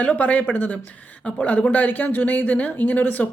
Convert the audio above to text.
പറയപ്പെടുന്നത്. അപ്പോൾ അതുകൊണ്ടായിരിക്കാം ജുനൈദിന് ഇങ്ങനൊരു